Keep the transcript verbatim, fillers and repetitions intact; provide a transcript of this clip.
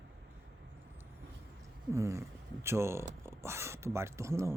음, 저, 또 말이 또 헛나오네.